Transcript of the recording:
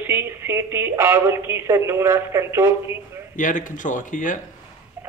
CTRL key, sir, known as control key. Yeah, the control key, yeah.